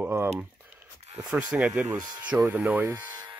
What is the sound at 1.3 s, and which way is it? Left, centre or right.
Speech, centre.